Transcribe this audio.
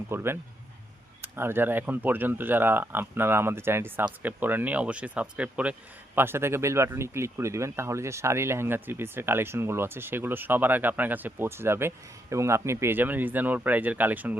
করবেন। আর যারা এখন পর্যন্ত যারা আপনারা আমাদের চ্যানেলটি সাবস্ক্রাইব করেননি, অবশ্যই সাবস্ক্রাইব করে পাশে থেকে বেল বাটনটি ক্লিক করে দিবেন, তাহলে যে শাড়ি, লেহেঙ্গা, থ্রি পিসের কালেকশনগুলো আছে সেগুলো সবার আগে আপনার কাছে পৌঁছে যাবে এবং আপনি পেয়ে যাবেন রিজনেবল প্রাইজের কালেকশনগুলো।